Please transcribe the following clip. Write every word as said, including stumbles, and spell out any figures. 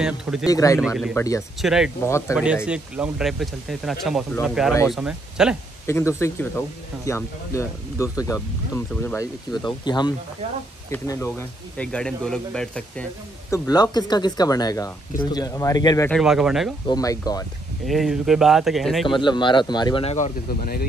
थोड़ी देर एक राइड मारने बढ़िया से, अच्छी राइड, बहुत बढ़िया से एक लॉन्ग ड्राइव पे चलते हैं। इतना अच्छा मौसम, इतना प्यारा मौसम है, चले। लेकिन दोस्तों एक चीज बताओ कि हम दोस्तों क्या तुमसे पूछो भाई, एक चीज बताओ कि हम कितने लोग हैं, एक गाड़ी में दो लोग बैठ सकते हैं, तो ब्लॉग किसका किसका बनाएगा? किसको? हमारी गैल बैठक वहाँ का बनाएगा। ओ my God, ये कोई बात है कहने इसका मतलब हमारा तुम्हारी बनाएगा और किसको बनाएगा।